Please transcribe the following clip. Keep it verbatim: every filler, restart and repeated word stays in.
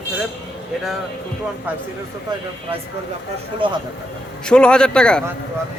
Frame. এটা two two one five সিটের sofa, এটার প্রাইস পড়বে আপনার ষোলো হাজার টাকা। ষোলো হাজার টাকা। মাত্র।